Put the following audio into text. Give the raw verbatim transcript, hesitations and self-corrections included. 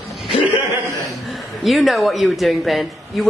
You know what you were doing, Ben. You were.